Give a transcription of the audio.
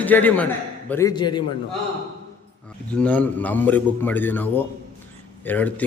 ಜೇಡಿ ಮಣ್ಣು, ಬರೀ ಜೇಡಿ ಮಣ್ಣು. ಇದನ್ನ ನಮ್ಮರಿ ಬುಕ್ ಮಾಡಿದ್ವಿ ನಾವು 2.